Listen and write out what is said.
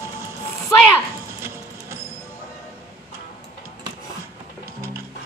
Fire!